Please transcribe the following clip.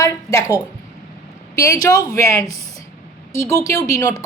দেখো, page of wands ইগোকেও denote.